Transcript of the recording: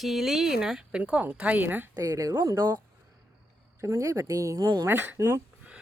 ชีลี่นะ เป็นของไทยนะ แต่เลยร่วมดอก แต่มันใหญ่แบบนี้งงไหมล่ะนู้น